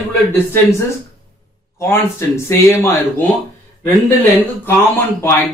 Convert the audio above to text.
Distance is constant, சேமா இருக்கும். ரெண்டு லைனுக்கு காமன் பாயிண்ட்.